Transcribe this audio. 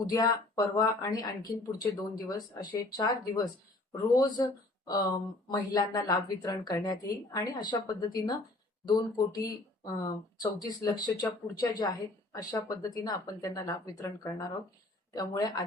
उद्या, परवा आणि आणखीन पुढचे 2 दिवस असे 4 दिवस रोज महिलांना लाभ वितरण करण्यात येईल आणि अशा पद्धतीनं 2 कोटी 34 लक्षच्या पुढच्या ज्या आहेत अशा पद्धतीनं आपण त्यांना लाभ वितरण करणार आहोत. त्यामुळे.